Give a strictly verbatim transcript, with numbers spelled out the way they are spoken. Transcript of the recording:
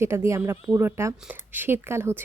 যেটা দিয়ে আমরা পুরোটা শীতকাল হচ্ছে।